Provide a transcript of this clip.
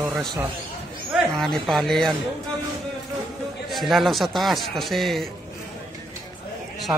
Resort. Mga Nepali yan. Sila lang sa taas kasi.